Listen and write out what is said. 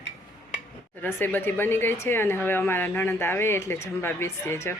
રસોઈ બધી બની ગઈ છે અને હવે અમારા નણંદ આવે એટલે જમવા બેસીએ છે.